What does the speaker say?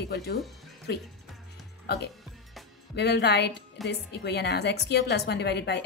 Equal to 3. Okay, we will write this equation as x cube plus 1 divided by